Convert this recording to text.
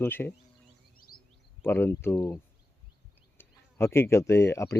છે, પરંતુ હકીકતે આપણી.